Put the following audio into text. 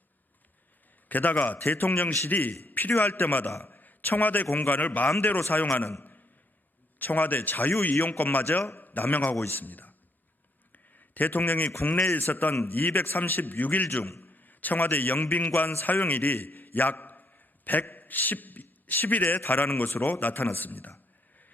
게다가 대통령실이 필요할 때마다 청와대 공간을 마음대로 사용하는 청와대 자유이용권마저 남용하고 있습니다. 대통령이 국내에 있었던 236일 중 청와대 영빈관 사용일이 약 110일에 달하는 것으로 나타났습니다.